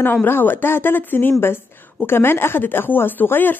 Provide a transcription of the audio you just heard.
عمرها وقتها 3 سنين بس، وكمان أخدت أخوها الصغير.